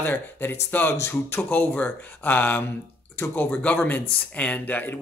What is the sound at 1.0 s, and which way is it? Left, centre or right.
Speech, left.